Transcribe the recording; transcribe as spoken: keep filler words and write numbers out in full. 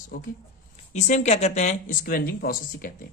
Okay, इसे हम क्या कहते हैं, स्केवेंजिंग प्रोसेस ही कहते हैं।